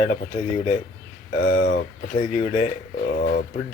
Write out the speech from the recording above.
ഭട്ടതിരിയുടെ print.